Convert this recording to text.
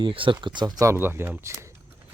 एक सर्कस चालू झाली आमची.